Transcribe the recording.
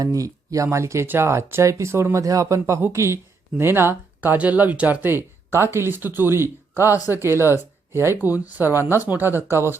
या मालिकेच्या आजच्या एपिसोडमध्ये आपण पाहू की नैना काजलला विचारते, का केलीस तू चोरी, का असं केलंस? हे ऐकून सर्वांनाच मोठा धक्का बसतो.